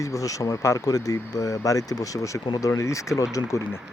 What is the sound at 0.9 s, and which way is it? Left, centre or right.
Speech, left.